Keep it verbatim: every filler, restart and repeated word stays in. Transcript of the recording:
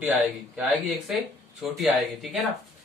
आएगी। क्या आएगी? एक से छोटी आएगी, ठीक है ना।